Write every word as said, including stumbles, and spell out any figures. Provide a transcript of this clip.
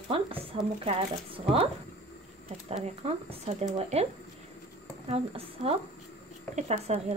نقصها مكعبات صغار بهذه الطريقة، نقصها دوائر، نعاود نقصها قطع صغيرة.